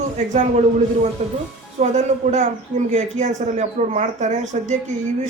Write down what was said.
ಎಕ್ಸಾಮ್ಗಳು ಉಳಿದಿರುವಂಥದ್ದು. So ಅದನ್ನು ಕೂಡ ನಿಮಗೆ ಕೀ ಆನ್ಸರಲ್ಲಿ ಅಪ್ಲೋಡ್ ಮಾಡ್ತಾರೆ. ಸದ್ಯಕ್ಕೆ ಈ.